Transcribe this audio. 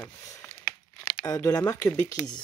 De la marque Becky's.